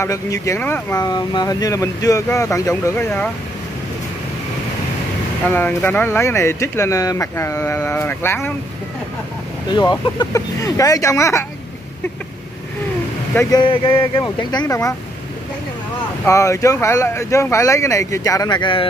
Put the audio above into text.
Được nhiều chuyện lắm á, mà hình như là mình chưa có tận dụng được cái gì đó. Là người ta nói lấy cái này trích lên mặt là mặt láng lắm. Chứ bộ. Cái ở trong á. Cái màu trắng trắng trong á. Ờ, chứ không phải lấy cái này chà lên mặt.